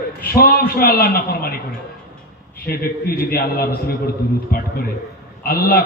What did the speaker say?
সব সময় আল্লাহর নাফরমানি করে, সে ব্যক্তি যদি আল্লাহ রসুলের উপর দুরূদ পাঠ করে, আল্লাহ।